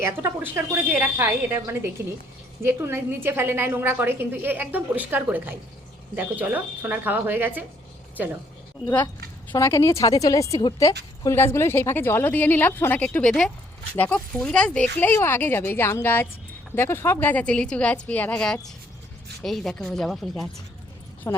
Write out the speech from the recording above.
এতটা পরিষ্কার করে যে এরা খায় এটা মানে দেখিনি, যে একটু নিচে ফেলে নেয়, নোংরা করে, কিন্তু এ একদম পরিষ্কার করে খায়। দেখো চলো, সোনার খাওয়া হয়ে গেছে, চলো। বন্ধুরা, সোনাকে নিয়ে ছাদে চলে এসেছি ঘুরতে। ফুল গাছগুলো সেই ফাঁকে জলও দিয়ে নিলাম সোনাকে একটু বেঁধে। দেখো ফুল গাছ দেখলেই ও আগে যাবে। এই যে আম গাছ, দেখো সব গাছ আছে, লিচু গাছ, পেয়ারা গাছ, এই দেখো জবা ফুল গাছ। সোনা।